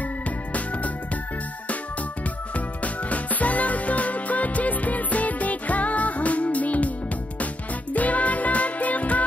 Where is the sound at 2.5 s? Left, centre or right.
Left.